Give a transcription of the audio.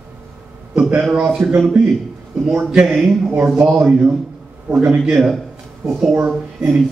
the better off you're going to be. The more gain or volume we're going to get before any